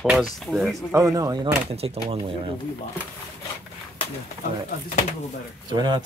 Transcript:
Pause this. Oh no, you know what? I can take the long way around. Yeah, All right. This one's a little better. So I don't have